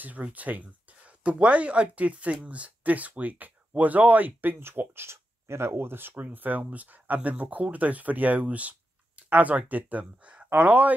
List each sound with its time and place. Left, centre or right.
0.0 s speech: right
6.2 s speech: right